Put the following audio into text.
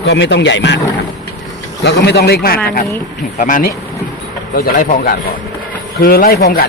ก็ไม่ต้องใหญ่มากนะครับ แล้วก็ไม่ต้องเล็กมากนะครับ ประมาณนี้ เราจะไล่ฟองอากาศก่อน คือไล่ฟองอากาศ